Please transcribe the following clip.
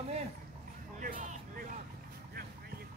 Come in.